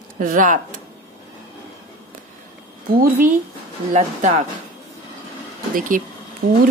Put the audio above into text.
रात। पूर्वी लद्दाख, तो देखिए।